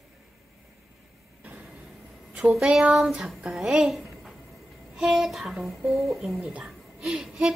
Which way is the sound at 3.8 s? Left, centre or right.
Centre.